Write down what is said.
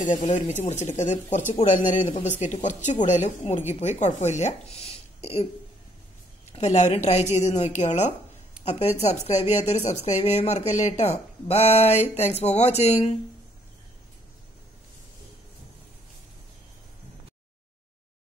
ഇതേപോലെ ഒരുമിച്ച് മുറിച്ചെടുക്കുക. കുറച്ച് കൂടുതൽ നേരം ഇരുന്നപ്പോൾ ബിസ്ക്കറ്റ് കുറച്ച് കൂടുതൽ മുറുകിപ്പോയി, കുഴപ്പമില്ല. അപ്പോൾ എല്ലാവരും ട്രൈ ചെയ്ത് നോക്കിയോളൂ. അപ്പോൾ സബ്സ്ക്രൈബ് ചെയ്യാത്തവർ സബ്സ്ക്രൈബ് ചെയ്യാൻ മറക്കല്ലേ കേട്ടോ. Bye, thanks for watching.